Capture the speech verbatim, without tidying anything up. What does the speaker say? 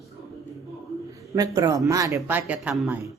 ไม่กรอบมากเดี๋ยวป้าจะทำใหม่